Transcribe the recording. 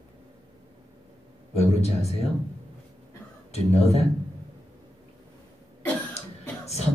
왜 그런지 아세요? Do you know that?